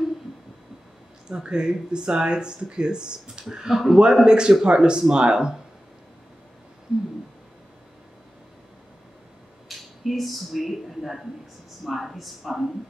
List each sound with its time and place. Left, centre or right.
1.3 s speech: right
3.6 s a woman's voice: centre
4.1 s a man's voice: centre
9.7 s a woman's voice: centre